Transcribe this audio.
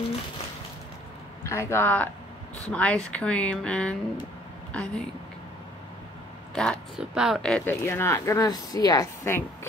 I got some ice cream, and I think that's about it that you're not gonna see, I think.